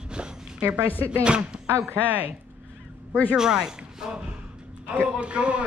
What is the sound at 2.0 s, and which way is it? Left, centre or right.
Speech, right.